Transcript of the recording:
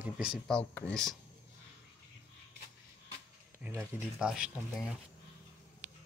Aqui principal cresce. Tem daqui de baixo também, ó.